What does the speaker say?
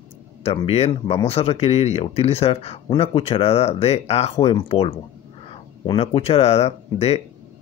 También vamos a requerir y a utilizar una cucharada de ajo en polvo, una cucharada de